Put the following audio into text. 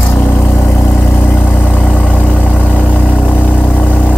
(no speech)